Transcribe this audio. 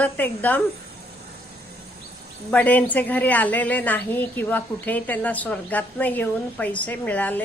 एकदम बडेंचे घरी आलेले नाही किंवा कुठेही त्यांना स्वर्गातनं येऊन पैसे मिळाले.